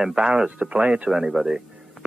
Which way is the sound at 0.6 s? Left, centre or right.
Right.